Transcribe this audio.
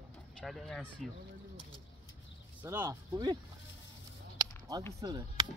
کله انسیو. سلام، خوبی؟ حالت چطوره؟